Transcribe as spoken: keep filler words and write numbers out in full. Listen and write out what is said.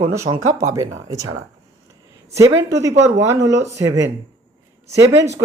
কোনো সংখ্যা পাবে না। এছাড়া seven to the power one হলো সেভেন, সেভেন।